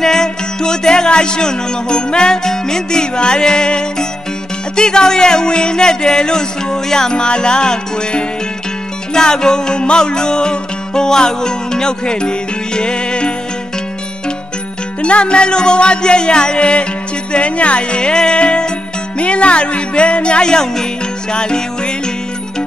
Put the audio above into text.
နဲ့ ထိုတဲ့ကရွှွန်မဟုတ်မှန်းမင်းသိပါတယ်။ အတိကောက်ရဲ့ဝင်နဲ့တယ်လို့ဆိုရမှာလားကွယ်။ လှကုန်မောက်လို့ဘဝကိုမြောက်ခဲ့လေသူရဲ့ တနမဲ့လို့ဘဝပြည့်ရရဲ့ချစ်တဲ့ညရဲ့ မင်းလာတွေဘယ်များရောက်နေရှာလီဝေးလီ။